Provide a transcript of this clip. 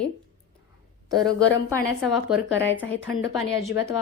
तर गरम पाण्याचा वापर करायचा आहे, थंड पाणी अजिबात.